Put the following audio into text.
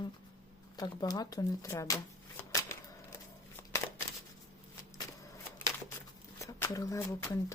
Так багато не треба. Так, королеву.